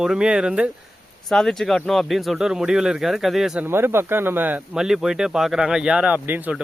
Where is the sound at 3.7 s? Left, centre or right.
Right.